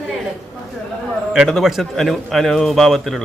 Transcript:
ഇടതുപക്ഷ അനുഭാവത്തിലുള്ള.